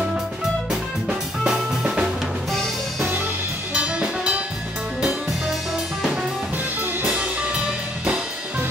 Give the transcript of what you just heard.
(no speech)